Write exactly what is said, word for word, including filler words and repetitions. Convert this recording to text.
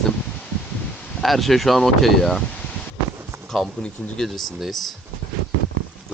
Her şey şu an okey ya. Kampın ikinci gecesindeyiz.